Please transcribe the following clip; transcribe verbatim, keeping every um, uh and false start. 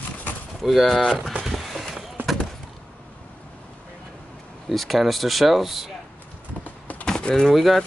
We got these canister shells. And we got